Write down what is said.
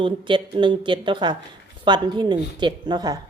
07 17 เนาะค่ะ ฟันที่ 17 เนาะค่ะ